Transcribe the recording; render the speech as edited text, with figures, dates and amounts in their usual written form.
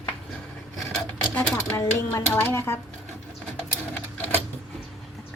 ก็จับมันเล็งมันเอาไว้นะครับ